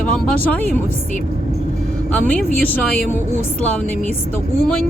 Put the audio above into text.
Вам бажаємо всі. А ми в'їжджаємо у славне місто Умань.